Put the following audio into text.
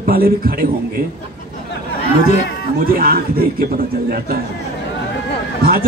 वाले भी खड़े होंगे, मुझे आंख देख के पता चल जाता है। भाजपा।